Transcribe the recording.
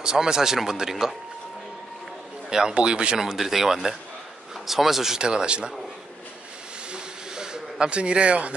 섬에 사시는 분들인가? 양복 입으시는 분들이 되게 많네. 섬에서 출퇴근하시나? 아무튼 이래요.